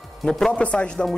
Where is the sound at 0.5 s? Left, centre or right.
Centre.